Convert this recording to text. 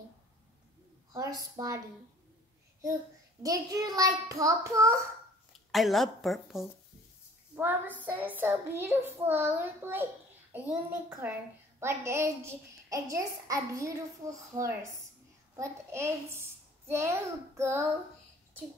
Horse body. Did you like purple? I love purple. Wow, it's so, so beautiful. It looks like a unicorn, but it's just a beautiful horse. But it's still go to.